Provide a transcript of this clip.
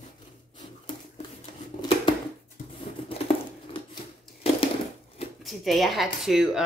Today I had to